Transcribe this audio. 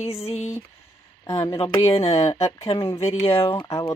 It'll be in an upcoming video. I will